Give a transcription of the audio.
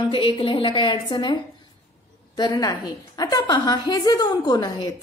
1 लिहायला काही अडचण आहे तर नाही. आता पहा, हे जे दोन कोन आहेत.